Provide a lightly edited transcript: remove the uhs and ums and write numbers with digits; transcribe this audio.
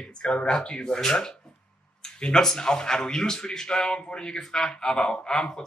Jetzt gerade, oder habt ihr überhört? Wir nutzen auch Arduinos für die Steuerung, wurde hier gefragt, aber auch ARM.